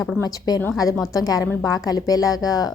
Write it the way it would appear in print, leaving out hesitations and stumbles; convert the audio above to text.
అప్పుడు మర్చిపోయాను. అది మొత్తం క్యారమిల్ బాగా కలిపేలాగా.